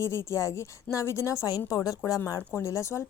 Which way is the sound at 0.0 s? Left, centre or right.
Left.